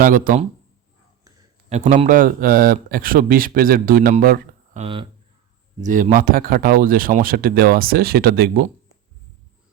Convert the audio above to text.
স্বাগতম। এখন আমরা 120 পেজের 2 নম্বর যে মাথা খাটাও যে সমস্যাটি দেওয়া আছে সেটা দেখব।